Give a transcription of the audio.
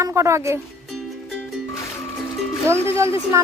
করো আগে, জলদি জলদি স্নান।